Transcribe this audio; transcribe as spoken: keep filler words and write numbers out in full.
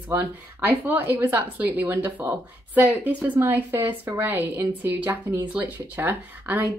One. I thought it was absolutely wonderful. So this was my first foray into Japanese literature, and I